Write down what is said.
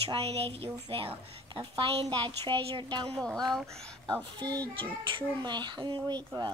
Trying if you fail to find that treasure down below, I'll feed you to my hungry crow.